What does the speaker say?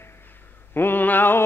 Una.